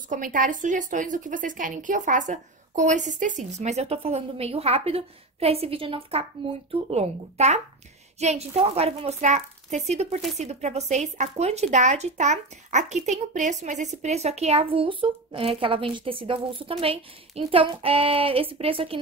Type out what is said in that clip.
Comentários sugestões do que vocês querem que eu faça com esses tecidos. Mas eu tô falando meio rápido pra esse vídeo não ficar muito longo, tá? Gente, então agora eu vou mostrar tecido por tecido pra vocês a quantidade, tá? Aqui tem o preço, mas esse preço aqui é avulso, né, que ela vende tecido avulso também. Então, esse preço aqui